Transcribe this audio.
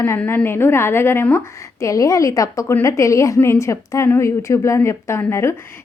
అని అన్నాను నేను. రాధాగారేమో తెలియాలి, తప్పకుండా తెలియాలి, నేను చెప్తాను యూట్యూబ్లో అని చెప్తా ఉన్నారు.